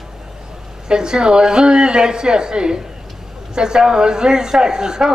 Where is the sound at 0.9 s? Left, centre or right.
Centre.